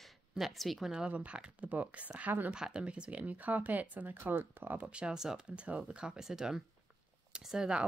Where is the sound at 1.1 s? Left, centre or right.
Right.